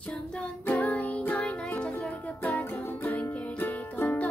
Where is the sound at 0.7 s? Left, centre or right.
Centre.